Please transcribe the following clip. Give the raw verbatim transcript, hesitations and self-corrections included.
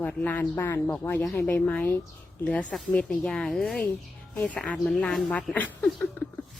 วดลานบ้านบอกว่าอย่าให้ใบไม้เหลือสักเม็ดนะย่าเอ้ย ให้สะอาดเหมือนลานวัดนะ